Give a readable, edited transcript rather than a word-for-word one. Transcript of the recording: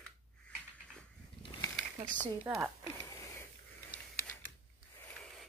Let's see that.